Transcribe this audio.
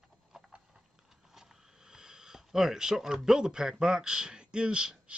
All right, so our Build-A-Pack box is